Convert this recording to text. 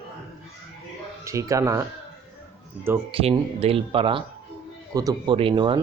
ঠিকানা দক্ষিণ দেলপাড়া, কুতুবপুর ইউনিয়ন।